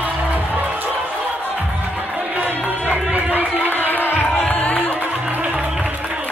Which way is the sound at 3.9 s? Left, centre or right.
Left.